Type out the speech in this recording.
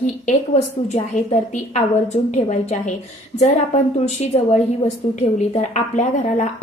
ही एक वस्तू जी आहे तर ती आवर्जून ठेवायची आहे. जर आपण तुळशीजवळ ही वस्तू ठेवली तर आपल्या घराला.